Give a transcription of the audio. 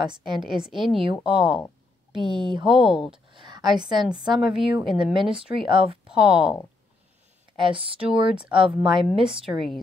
And is in you all. Behold, I send some of you in the ministry of Paul, as stewards of my mysteries.